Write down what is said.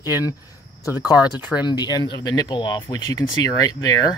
In to the car to trim the end of the nipple off, which you can see right there.